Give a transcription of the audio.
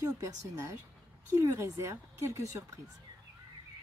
Au personnage qui lui réserve quelques surprises.